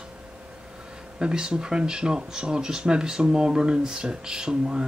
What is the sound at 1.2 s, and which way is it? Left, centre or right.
Speech, centre.